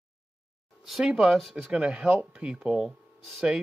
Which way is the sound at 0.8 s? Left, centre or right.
Centre.